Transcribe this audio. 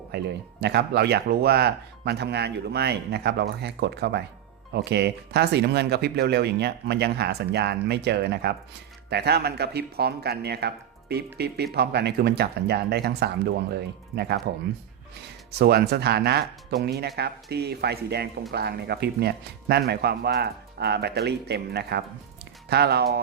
ไปเลยนะครับ เราอยากรู้ว่ามันทำงานอยู่หรือไม่นะครับ เราก็แค่กดเข้าไป โอเค ถ้าสีน้ำเงินกระพริบเร็วๆอย่างเงี้ย มันยังหาสัญญาณไม่เจอนะครับ แต่ถ้ามันกระพริบพร้อมกันเนี่ยครับ ปิ๊บปิ๊บปิ๊บพร้อมกันเนี่ยคือมันจับสัญญาณได้ทั้ง 3 ดวงเลยนะครับผม ส่วนสถานะตรงนี้นะครับที่ไฟสีแดงตรงกลางเนี่ยกระพริบเนี่ย นั่นหมายความว่าแบตเตอรี่เต็มนะครับ ถ้าเรา